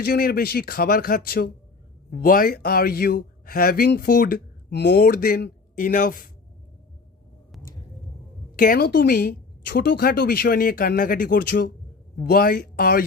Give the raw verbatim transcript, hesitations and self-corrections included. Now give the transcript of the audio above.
প্রয়োজনের বেশি খাবার খাচ্ছ? Why are you having food more than enough? কেন তুমি ছোটোখাটো বিষয় নিয়ে কান্নাকাটি করছো? Why are